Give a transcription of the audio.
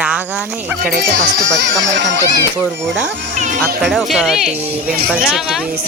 రాగానే ఇక్కడైతే ఫస్ట్ బతుకమ్మల కంటే బిఫోర్ కూడా అక్కడ ఒకటి వెంపల చెట్టు వేసి.